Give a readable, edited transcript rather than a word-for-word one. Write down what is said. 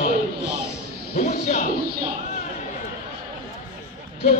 Rusha.